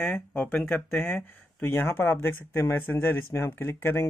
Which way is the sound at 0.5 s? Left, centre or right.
Left.